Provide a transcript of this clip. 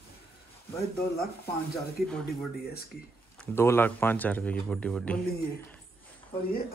भाई 2,05,000 की body body है इसकी। 2,05,000 रुपये की बॉडी बॉडी। ये और ये।